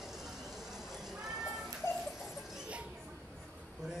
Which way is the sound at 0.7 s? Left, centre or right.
Centre.